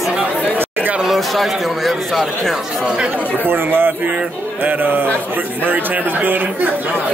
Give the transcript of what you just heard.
Got a little shiesty on the other side of camp. So. Reporting live here at Murray Chambers building.